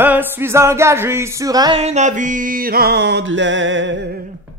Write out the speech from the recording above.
Je suis engagé sur un navire anglais.